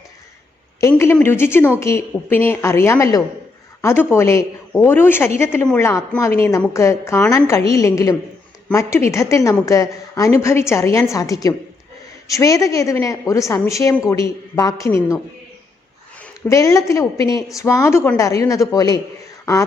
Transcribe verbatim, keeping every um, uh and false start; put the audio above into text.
എങ്കിലും രുചിച്ചു നോക്കി ഉപ്പിനെ അറിയാമല്ലോ. അതുപോലെ ഓരോ ശരീരത്തിലുമുള്ള ആത്മാവിനെ നമുക്ക് കാണാൻ കഴിയില്ലെങ്കിലും മറ്റു വിധത്തിൽ നമുക്ക് അനുഭവിച്ചറിയാൻ സാധിക്കും. ശ്വേതകേതുവിന് ഒരു സംശയം കൂടി ബാക്കി നിന്നു. വെള്ളത്തിലെ ഉപ്പിനെ സ്വാദുകൊണ്ടറിയുന്നത് പോലെ.